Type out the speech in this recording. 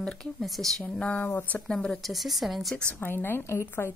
నెంబర్కి మెసేజ్ చేయండి. నా వాట్సాప్ నెంబర్ వచ్చేసి 765985.